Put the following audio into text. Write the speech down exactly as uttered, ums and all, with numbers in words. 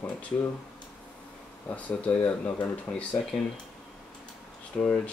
Point two. Last updated November twenty-second. Storage.